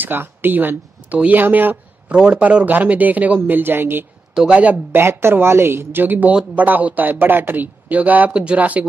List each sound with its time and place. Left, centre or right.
0.0 s speech: right
4.4 s speech: centre
5.0 s speech: right